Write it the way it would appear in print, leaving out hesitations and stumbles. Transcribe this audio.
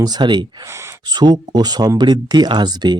সংসারে সুখ ও সমৃদ্ধি আসবে।